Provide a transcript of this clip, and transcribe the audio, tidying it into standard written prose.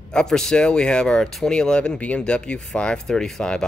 Up for sale, we have our 2011 BMW 535i.